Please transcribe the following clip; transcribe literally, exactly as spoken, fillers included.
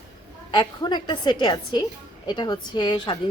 এখন একটা সেটে আছি, এটা হচ্ছে স্বাধীন।